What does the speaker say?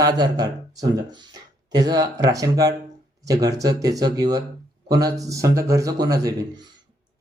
आधार card समजा, त्याचं ration card, त्याच्या घरचं, त्याचं किंवा कोणाचं समजा घरचं कोणाचं बी.